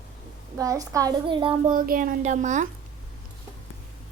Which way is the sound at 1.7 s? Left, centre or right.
Right.